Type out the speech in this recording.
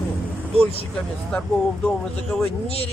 Дольщиками, с торговым домом ЗКВ не.